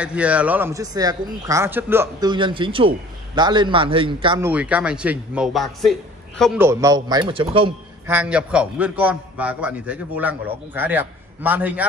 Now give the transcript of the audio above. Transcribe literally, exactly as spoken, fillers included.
Thì nó là một chiếc xe cũng khá là chất lượng, tư nhân chính chủ, đã lên màn hình, cam lùi, cam hành trình, màu bạc xịn, không đổi màu, máy một chấm không, hàng nhập khẩu nguyên con. Và các bạn nhìn thấy cái vô lăng của nó cũng khá đẹp, màn hình.